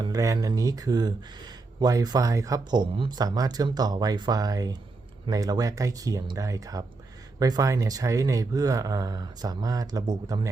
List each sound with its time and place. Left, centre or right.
0.0 s speech: centre